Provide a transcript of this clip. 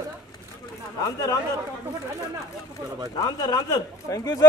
Ram sir, Ram sir, Ram sir, Ram sir. Thank you sir.